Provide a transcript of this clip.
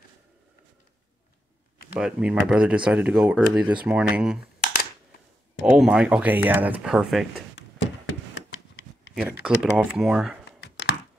But me and my brother decided to go early this morning. Oh my, okay, yeah, that's perfect. You gotta clip it off more.